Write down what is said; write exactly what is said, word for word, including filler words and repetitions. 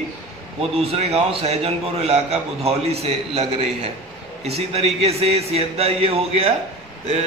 वो दूसरे गांव सहजनपुर इलाका बुधौली से लग रही है। इसी तरीके से सियद्दा ये हो गया।